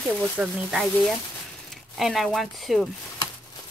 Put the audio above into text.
It was a neat idea, and I want to.